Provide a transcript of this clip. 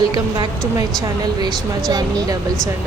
Welcome back to my channel Reshma Johnny doubles and.